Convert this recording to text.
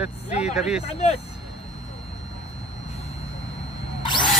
Let's see the beast.